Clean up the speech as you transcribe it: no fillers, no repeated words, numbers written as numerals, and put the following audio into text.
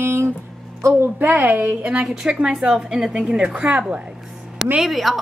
Old Bay, and I could trick myself into thinking they're crab legs. Maybe.